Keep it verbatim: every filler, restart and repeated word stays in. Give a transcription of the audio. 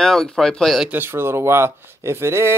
Now we could probably play it like this for a little while. If it is.